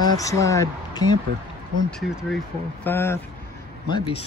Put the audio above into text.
Slide camper. 1, 2, 3, 4, 5. Might be.